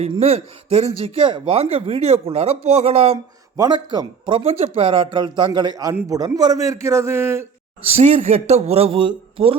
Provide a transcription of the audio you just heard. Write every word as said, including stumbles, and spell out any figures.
அப்படின்னு தெரிஞ்சிக்க வாங்க வீடியோக்குள்ளார போகலாம். வணக்கம். பிரபஞ்ச பேராற்றல் தங்களை அன்புடன் வரவேற்கிறது. சீர்கெட்ட உறவு, பொருள்.